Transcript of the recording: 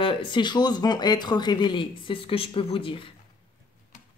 Ces choses vont être révélées, c'est ce que je peux vous dire.